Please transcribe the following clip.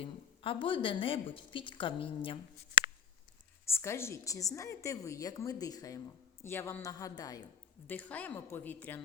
Або де-небудь під камінням. Скажіть, чи знаєте ви, як ми дихаємо? Я вам нагадаю, вдихаємо повітря.